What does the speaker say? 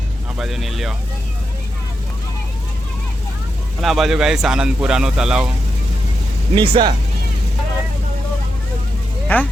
આ બાજુ નીલ્યો અને આ બાજુ ગાઈસ આનંદપુરાનું તલાવ. નિશા, હે.